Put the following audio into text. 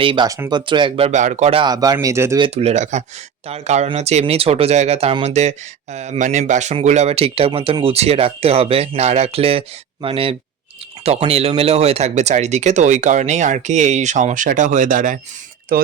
এই বাসনপত্র একবার বার করা, আবার মেজে ধুয়ে তুলে রাখা। তার কারণ হচ্ছে এমনি ছোটো জায়গা, তার মধ্যে মানে বাসনগুলো আবার ঠিকঠাক মতন গুছিয়ে রাখতে হবে, না রাখলে মানে তখন এলোমেলো হয়ে থাকবে চারিদিকে। তো ওই কারণেই আর কি এই সমস্যাটা হয়ে দাঁড়ায়। তো।